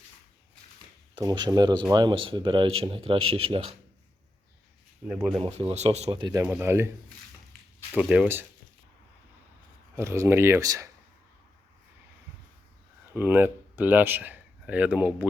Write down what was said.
Тому що ми розвиваємось, вибираючи найкращий шлях. Не будемо філософствувати, йдемо далі. Туди ось. Розмріявся. Не пляше, а я думав,